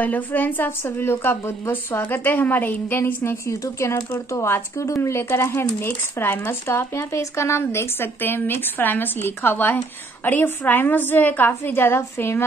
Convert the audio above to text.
Hello friends, आप सभी लोग का बहुत बहुत स्वागत है हमारे Indian snacks YouTube channel पर। तो आज की वीडियो में लेकर आए हैं मिक्स फ्राइमस। तो आप यहाँ पे इसका नाम देख सकते हैं, मिक्स फ्राइमस लिखा हुआ है। और ये फ्राइमस जो है काफी ज्यादा फेमस।